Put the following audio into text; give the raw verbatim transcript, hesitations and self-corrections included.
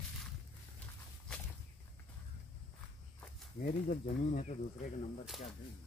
मेरी जब ज़मीन है तो दूसरे का नंबर क्या दूँ।